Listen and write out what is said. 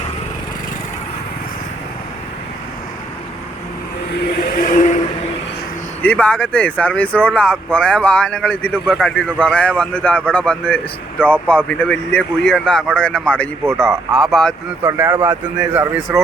ഈ ഭാഗത്ത് സർവീസ് റോഡിൽ കുറേ വാഹനങ്ങൾ ഇതിന് മുമ്പ് കണ്ടിരുന്നു. കുറേ വന്ന് ഇതാ ഇവിടെ വന്ന് സ്റ്റോപ്പാവും. പിന്നെ വലിയ കുഴി കണ്ടാൽ അങ്ങോട്ടൊക്കെ തന്നെ മടങ്ങിപ്പോട്ടോ. ആ ഭാഗത്തുനിന്ന് തൊണ്ടയാട് ഭാഗത്തുനിന്ന് സർവീസ് റോഡ്.